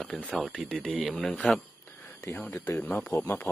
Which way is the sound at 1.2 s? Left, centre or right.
Centre.